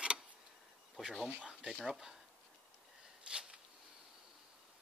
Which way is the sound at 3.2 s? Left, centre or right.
Centre.